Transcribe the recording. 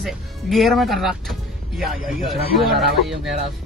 Gear में कर रहा। या।